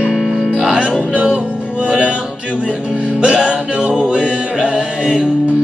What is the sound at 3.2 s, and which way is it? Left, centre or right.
Music, right.